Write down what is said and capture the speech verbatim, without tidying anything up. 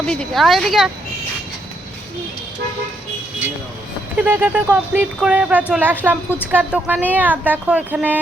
সবই দিবে। আয় এদিকে। কেনাকাটা কমপ্লিট করে আমরা চলে আসলাম ফুচকার দোকানে। আর দেখো এখানে।